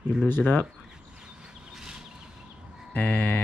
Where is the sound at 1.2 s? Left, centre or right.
Centre.